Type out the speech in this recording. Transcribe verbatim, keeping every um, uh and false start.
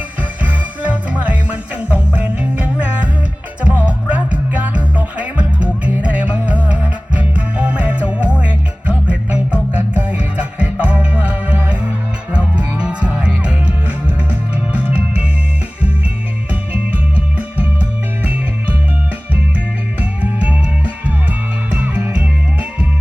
แล้วทำไมมันจึงต้องเป็นอย่างนั้น จะบอกรักกันก็ให้มันถูกที่ได้มา โอ้แม่เจ้าโว้ยทั้งเผ็ดทั้งตกกะใจจะให้ตอบว่าไง เราพี่ชายเออ